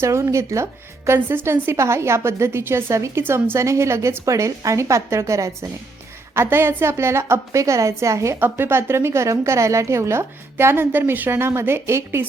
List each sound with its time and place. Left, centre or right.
0.0 s a woman's voice: right
6.3 s a woman's voice: right
8.4 s a woman's voice: right